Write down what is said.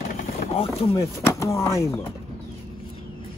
Optimus Prime.